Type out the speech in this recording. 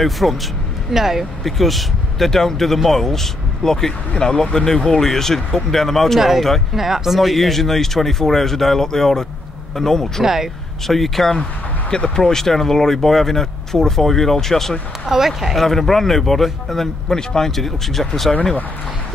Front. No. Because they don't do the miles like it, you know, like the new hauliers up and down the motorway all day. No, absolutely. They're not using these 24 hours a day like they are a normal truck. No. So you can get the price down on the lorry by having a 4 or 5 year old chassis. Oh, okay. And having a brand new body, and then when it's painted, it looks exactly the same anyway.